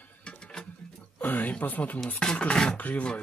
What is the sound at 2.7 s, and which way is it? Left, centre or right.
Speech, left.